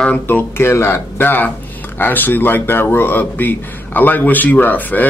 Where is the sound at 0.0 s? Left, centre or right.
Left.